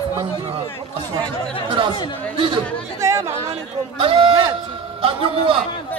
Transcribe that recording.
Ma nyinaa aso ate. Meda ase. DJ. Ɛyɛ ɛnwom a.